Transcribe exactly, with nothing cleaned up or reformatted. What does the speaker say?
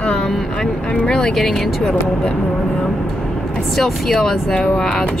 Um, I'm, I'm really getting into it a little bit more now. I still feel as though uh, the